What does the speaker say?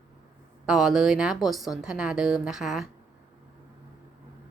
ต่อเลยนะบทสนทนาเดิมนะคะ